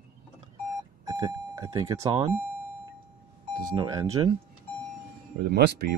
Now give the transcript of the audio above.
I think it's on. There's no engine. Or there must be,